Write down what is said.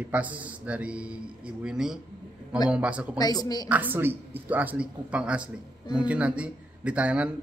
Pas dari ibu ini ngomong bahasa Kupang itu asli, itu asli Kupang asli. Mungkin nanti di tayangan.